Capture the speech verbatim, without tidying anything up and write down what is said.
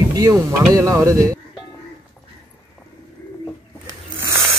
இடியும் மழையெல்லாம் வருது.